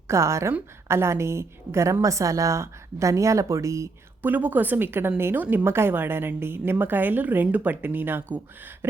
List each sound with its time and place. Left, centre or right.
0.1 s a woman's voice: right
4.2 s a woman's voice: right
8.8 s a sound: right